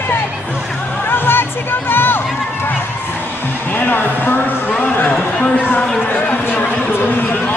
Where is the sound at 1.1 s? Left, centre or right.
Left.